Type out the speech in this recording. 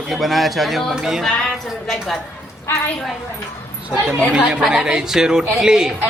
રોટલી બનાવ્યા છે આજે મમ્મીએ. સત્ય મમ્મી અહીંયા બનાવી રહી છે રોટલી.